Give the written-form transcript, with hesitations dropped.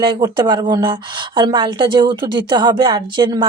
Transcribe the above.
করতে পারবো না। আর মালটা যেহেতু দিতে হবে আর্জেন্ট।